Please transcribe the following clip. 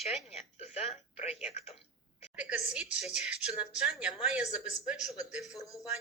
Навчання за проєктом. Практика свідчить, що навчання має забезпечувати формування.